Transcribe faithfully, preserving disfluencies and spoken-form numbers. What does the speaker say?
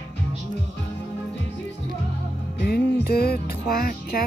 Un, deux, trois, quatre.